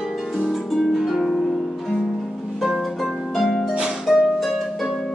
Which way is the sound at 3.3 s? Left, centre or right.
Centre.